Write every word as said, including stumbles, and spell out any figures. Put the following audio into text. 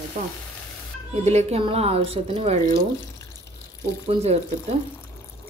കേട്ടോ. ഇതിലേക്ക് നമ്മൾ ആവശ്യത്തിന് വെള്ളവും ഉപ്പും ചേർത്തിട്ട്.